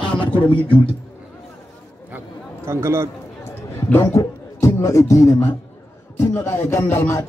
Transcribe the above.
Amadou kono mo yiɗi julde. Kankalaɓe. Donc tinno e diine ma, tinnoɗa e gandal ma.